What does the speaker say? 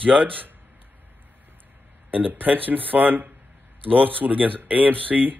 Judge in the pension fund lawsuit against AMC.